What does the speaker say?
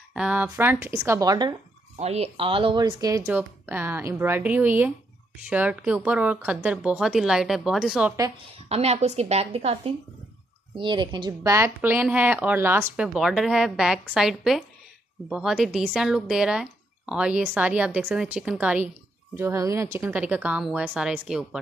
Front इसका border और ये ऑल ओवर इसके जो एम्ब्रॉयडरी हुई है शर्ट के ऊपर, और खद्दर बहुत ही लाइट है, बहुत ही सॉफ्ट है। अब मैं आपको इसकी बैक दिखाती हूँ। ये देखें जी, बैक प्लेन है और लास्ट पे बॉर्डर है बैक साइड पे, बहुत ही डिसेंट लुक दे रहा है। और ये सारी आप देख सकते हैं चिकनकारी जो है ना, चिकनकारी का काम हुआ है सारा इसके ऊपर।